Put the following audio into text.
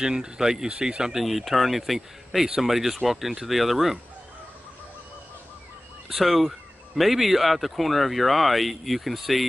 It's like you see something, you turn and think, hey, somebody just walked into the other room. So maybe out the corner of your eye, you can see